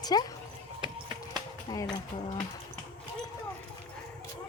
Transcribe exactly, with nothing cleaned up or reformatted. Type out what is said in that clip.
আচ্ছা, এই দেখো।